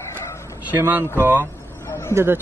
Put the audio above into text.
Siemanko. Idę do